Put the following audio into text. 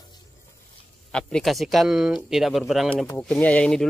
Aplikasikan tidak berbarengan dengan pupuk kimia ya ini dulu.